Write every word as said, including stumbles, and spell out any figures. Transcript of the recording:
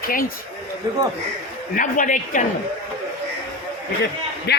एक्क्याऐंशी, नव्वद, एक्क्याण्णव.